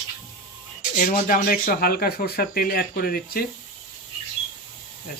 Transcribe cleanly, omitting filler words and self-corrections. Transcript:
এর মধ্যে আমরা একটু হালকা সরষের তেল অ্যাড করে দিচ্ছি।